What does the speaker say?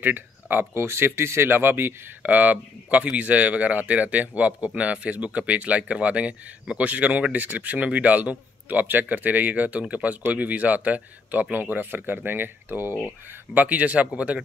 आपको सेफ्टी से अलावा भी काफ़ी वीज़ा वगैरह आते रहते हैं, वो आपको अपना फेसबुक का पेज लाइक करवा देंगे। मैं कोशिश करूँगा कि डिस्क्रिप्शन में भी डाल दूँ, तो आप चेक करते रहिएगा। तो उनके पास कोई भी वीज़ा आता है तो आप लोगों को रेफ़र कर देंगे। तो बाकी जैसे आपको पता है।